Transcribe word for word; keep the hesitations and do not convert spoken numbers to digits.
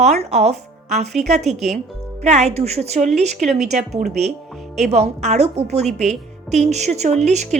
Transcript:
Horn of Africa থেকে প্রায় দুশো চল্লিশ কিলোমিটার পূর্বে এবং আরব উপদ্বীপের তিনশো চল্লিশ।